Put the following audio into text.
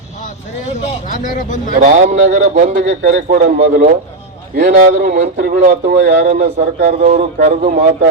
ರಾಮನಗರ ಬಂದ್ಗೆ ಕರೆ ಕೊಡೋಣ ಮೊದಲು. ಏನಾದರೂ ಮಂತ್ರಿಗಳು ಅಥವಾ ಯಾರನ್ನ ಸರ್ಕಾರದವರು ಕರೆದು.